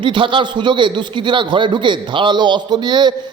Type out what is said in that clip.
থাকার সুযোগে দুষ্কৃতীরা ঘরে ঢুকে ধারালো অস্ত্র দিয়ে।